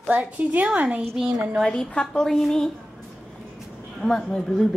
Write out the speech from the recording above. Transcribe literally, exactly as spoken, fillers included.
What you doing? Are you being a naughty Popelini? I want my blueberry.